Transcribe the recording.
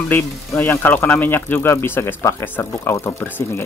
Yang kalau kena minyak juga bisa guys, pakai serbuk auto bersih nih guys.